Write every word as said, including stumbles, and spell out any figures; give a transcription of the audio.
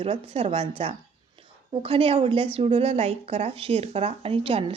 आशीर्वाद सर्वांचा. उखाणे आवडल्यास व्हिडिओला लाईक करा, शेअर करा आणि चॅनल.